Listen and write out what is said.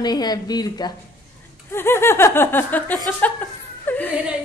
नहीं है वीर का।